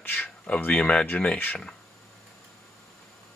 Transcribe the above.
Of the imagination.